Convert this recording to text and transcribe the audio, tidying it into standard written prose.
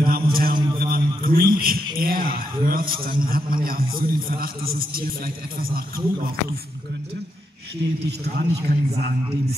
Damen und Herren, wenn man Greek Air hört, dann hat man ja so den Verdacht, dass das Tier vielleicht etwas nach Knoblauch duften könnte. Steht dicht dran, ich kann Ihnen sagen, dem ist